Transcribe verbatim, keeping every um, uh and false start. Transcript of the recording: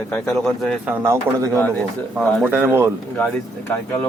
काय काय लोकांचं हे सांग, नाव कोणाचं घेऊ नको. हा, मोठ्याने बोल. गाडी काय काय.